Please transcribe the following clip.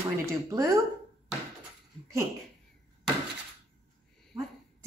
I'm going to do blue and pink. What?